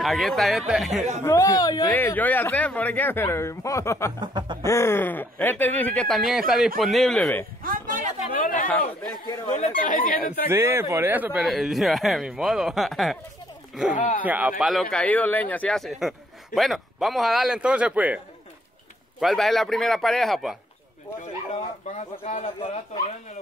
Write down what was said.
Aquí está este. No, yo... Sí, yo ya sé por qué, pero ni modo. Este dice que también está disponible, ve. Yo le estaba diciendo otra cosa. Sí, por eso, pero yo, a mi modo. A palo caído, leña se hace. Bueno, vamos a darle entonces, pues. ¿Cuál va a ser la primera pareja, pa? Van a sacar el aparato, René.